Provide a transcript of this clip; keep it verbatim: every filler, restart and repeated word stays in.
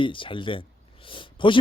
잘된. 보시면.